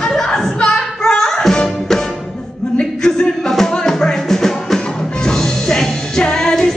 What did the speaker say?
I lost my bra. Left my knickers in my boyfriend's car. On the top deck, Jenny's.